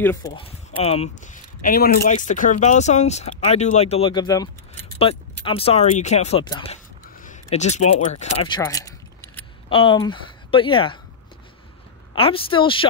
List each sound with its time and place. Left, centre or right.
0.0 s speech: centre
12.2 s speech: centre